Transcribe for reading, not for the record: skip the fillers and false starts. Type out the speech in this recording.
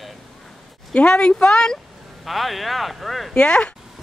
You having fun? Ah, yeah, great. Yeah?